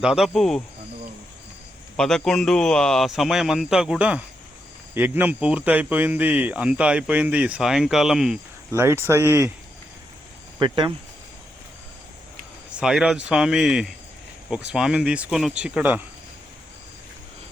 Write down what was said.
దాదాపు 11 ఆ సమయం అంతా కూడా యజ్ఞం పూర్తి అయిపోయింది, అంతా అయిపోయింది. సాయంకాలం లైట్స్ అయ్యి పెట్టాం. సాయిరాజు స్వామి ఒక స్వామిని తీసుకొని వచ్చి ఇక్కడ.